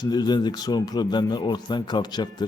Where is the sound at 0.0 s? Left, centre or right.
Centre.